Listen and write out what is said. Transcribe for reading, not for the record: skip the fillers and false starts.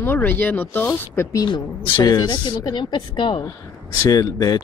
Relleno, todos pepino. Sí, Pareciera que no tenían pescado. Sí, de hecho.